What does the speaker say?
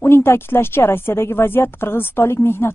Uning ta'kidlashicha, Rossiyadagi vaziyat qirg'izistonlik mehnat.